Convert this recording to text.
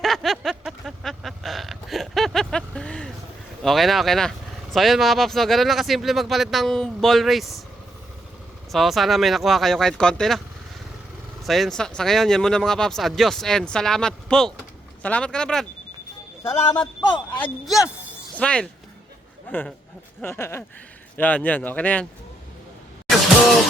Okay na, okay na. So ayun mga paps, no, ganun lang kasimple magpalit ng ball race. So sana may nakuha kayo kahit konti na. So yun, sa ngayon, yan muna mga paps. Adios and salamat po. Salamat ka na, Brad. Salamat po. Adios! Smile. Yan, yan. Okay na yan.